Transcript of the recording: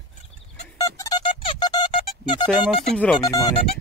No co ja mam z tym zrobić, Maniek?